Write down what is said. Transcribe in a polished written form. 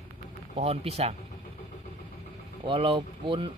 Pohon pisang. Walaupun